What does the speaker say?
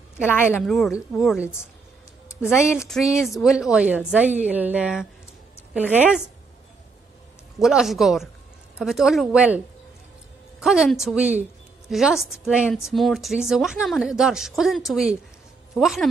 العالم، worlds، زي ال trees وال oil، زي الغاز والأشجار. فبتقول له: well, couldn't we just plant more trees؟ هو إحنا ما نقدرش، couldn't we، هو إحنا.